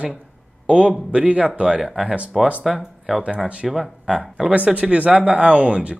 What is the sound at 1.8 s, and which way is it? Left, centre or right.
Speech, centre.